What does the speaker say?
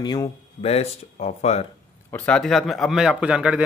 New best offer. और साथ ही साथ में अब मैं आपको जानकारी देने।